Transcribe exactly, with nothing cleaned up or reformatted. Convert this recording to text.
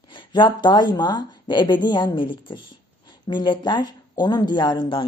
Rab daima ve ebediyen meliktir. Milletler onun diyarından.